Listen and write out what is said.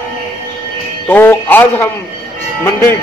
तो आज हम मंडी।